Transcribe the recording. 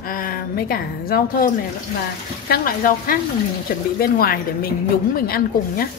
Mấy cả rau thơm này và các loại rau khác mình chuẩn bị bên ngoài để mình nhúng mình ăn cùng nhé.